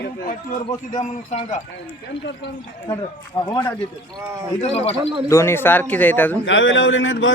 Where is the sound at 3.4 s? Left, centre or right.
Left.